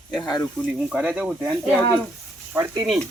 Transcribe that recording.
એ હારું ફૂલી, હું ઘરે જઉં, ધ્યાનથી આવજે. એ હારું. પડતી નહીં.